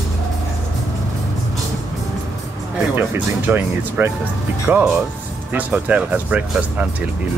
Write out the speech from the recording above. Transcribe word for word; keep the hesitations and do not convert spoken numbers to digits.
Fritjof is enjoying his breakfast because this hotel has breakfast until eleven.